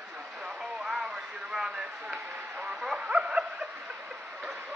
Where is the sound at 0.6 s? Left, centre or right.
Centre.